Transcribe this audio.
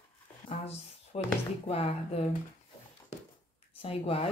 As folhas de guarda são iguais.